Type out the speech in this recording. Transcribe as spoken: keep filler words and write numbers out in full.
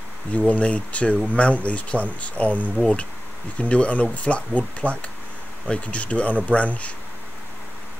You will need to mount these plants on wood. You can do it on a flat wood plaque, or you can just do it on a branch.